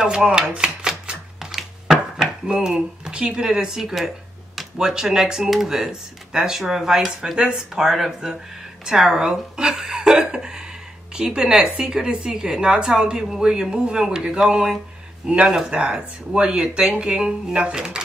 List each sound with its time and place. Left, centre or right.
0.0 s a woman's voice: centre
0.6 s typewriter: centre
1.5 s dishes: centre
4.7 s a woman's voice: centre